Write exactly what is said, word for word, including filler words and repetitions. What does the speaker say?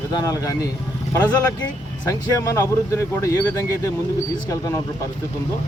విధానాలు కానీ ప్రజలకి సంక్షేమాన్ని, అభివృద్ధిని కూడా ఏ విధంగా అయితే ముందుకు తీసుకెళ్తున్నటువంటి పరిస్థితి ఉందో.